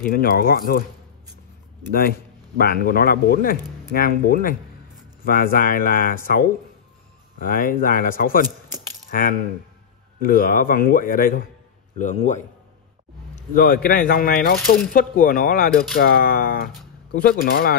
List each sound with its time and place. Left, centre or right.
0.0 s a man's voice: left
2.0 s a man's voice: left
13.6 s a man's voice: left